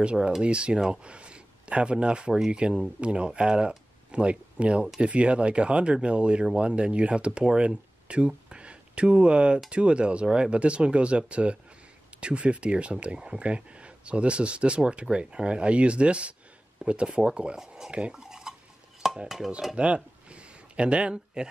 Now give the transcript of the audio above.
Or at least, you know, have enough where you can, you know, add up. Like, you know, if you had like 100 milliliter one, then you'd have to pour in two of those, all right? But this one goes up to 250 or something, okay? So this worked great, all right? I use this with the fork oil, okay? So that goes with that. And then it